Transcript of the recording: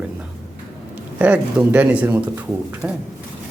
না, একদম ড্যানিসের মতো ঠোঁট। হ্যাঁ।